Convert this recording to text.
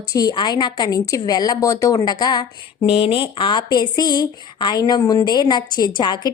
ఆయన అక్కడి నుంచి వెళ్ళబోతూ ఉండగా నేనే ఆపేసి ఆయన ముందే నా జాకెట్.